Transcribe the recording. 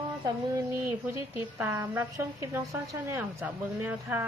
จะมือนี้ผู้ที่ติดตามรับชมคลิปน้องซ่อน Channel จากเบิงแนวทา